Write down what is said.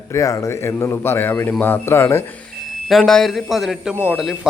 ബാറ്ററിയാണ് എന്നുള്ളത് പറയാൻ വേണ്ടി മാത്രമാണ്. 2018 മോഡൽ.